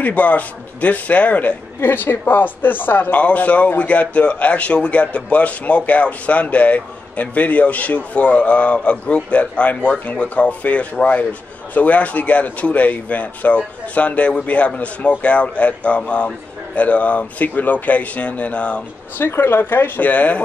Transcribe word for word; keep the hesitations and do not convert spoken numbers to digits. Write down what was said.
Beauty Boss this Saturday. Beauty Boss this Saturday. Also, we got the actual we got the bus smoke out Sunday and video shoot for uh, a group that I'm working with called Fierce Riders. So we actually got a two-day event. So Sunday we'll be having a smoke out at um, um at a um, secret location and um. Secret location. Yeah.